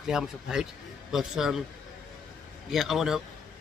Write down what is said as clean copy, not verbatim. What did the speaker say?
How much I paid, but yeah, I want to.